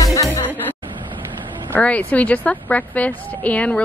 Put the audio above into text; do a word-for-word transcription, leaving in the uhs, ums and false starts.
All right, so we just left breakfast and we're